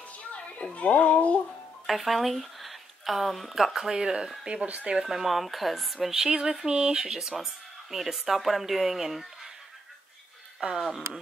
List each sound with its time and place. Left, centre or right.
0.7 s speech: left
1.9 s speech: centre
3.9 s speech: centre
4.6 s speech: right
5.0 s speech: centre
7.1 s speech: centre
10.6 s speech: centre